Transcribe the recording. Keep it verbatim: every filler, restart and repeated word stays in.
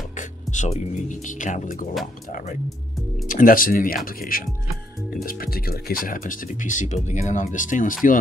So you, you can't really go wrong with that, right? And that's in any application. In this particular case, it happens to be P C building. And then on the stainless steel